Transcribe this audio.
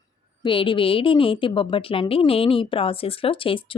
వేడి వేడి నేతి బొబ్బట్లండి. నేను ఈ ప్రాసెస్లో చేసి.